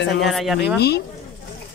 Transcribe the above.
Señal allá arriba. Mimi.